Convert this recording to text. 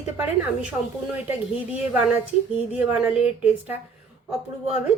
দিতে পারেন। আমি সম্পূর্ণ এটা ঘি দিয়ে বানাচ্ছি। ঘি দিয়ে বানালে এর টেস্টটা অপূর্ব হবে।